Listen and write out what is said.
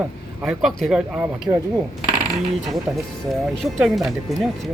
아예 꽉 막혀가지고 이 저것도 안 됐었어요. 이 쇼크 작용도 안 됐거든요. 지금.